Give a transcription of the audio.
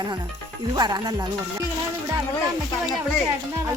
ഇത് വരാനല്ലാന്ന് പറഞ്ഞു. ഇവിടെ അവിടുത്തെ അമ്മയ്ക്ക് വയ്യ, അവിടെ ചേട്ടന്റെ.